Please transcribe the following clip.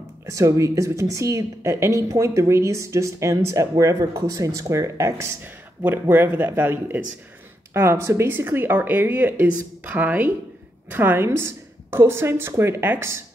So as we can see, at any point, the radius just ends at wherever cosine square x, wherever that value is. So basically, our area is pi times cosine squared x.